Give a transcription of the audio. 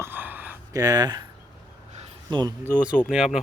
แก นู่นดูสูบนี่ครับเนาะ